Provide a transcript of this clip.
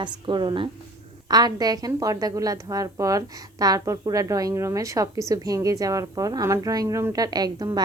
করো না। আর দেখেন পর্দাগুলা ধোয়ার পর তারপর পুরো ড্রয়িং রুমের সব কিছু ভেঙে যাওয়ার পর আমার ড্রয়িং রুমটার একদম।